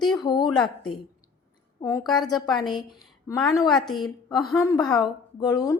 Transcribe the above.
होऊ लागते. ओंकार जपाने मानवातील अहमभाव गळून.